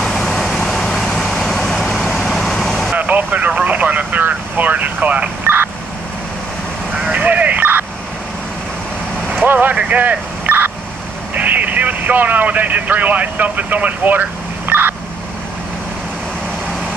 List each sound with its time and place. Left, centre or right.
0.0 s vehicle: centre
3.0 s vehicle: right
6.9 s vehicle: centre
9.4 s vehicle: right
11.3 s speech: right
14.7 s vehicle: right